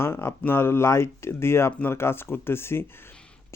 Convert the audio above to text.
আপনার লাইট দিয়ে আপনার কাজ করতেছি।